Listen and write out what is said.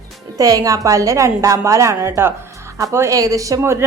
തേങ്ങാപ്പാലിന്റെ രണ്ടാം പാലാണ് കേട്ടോ. അപ്പോൾ ഏകദേശം ഒരു